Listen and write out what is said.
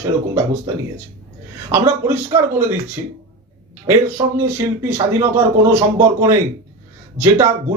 সেরকম ব্যবস্থা নিয়েছে। আমরা পরিষ্কার বলে দিচ্ছি, এর সঙ্গে শিল্পী স্বাধীনতার কোনো সম্পর্ক নেই। যেটা।